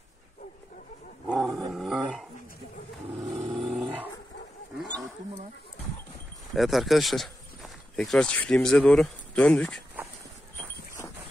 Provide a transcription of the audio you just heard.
Evet arkadaşlar, tekrar çiftliğimize doğru döndük.